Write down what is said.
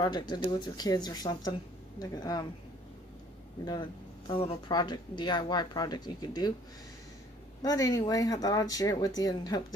Project to do with your kids or something. Like, you know, a little project, DIY project you could do. But anyway, I thought I'd share it with you and hope.